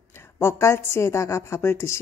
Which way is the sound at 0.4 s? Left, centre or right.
Left.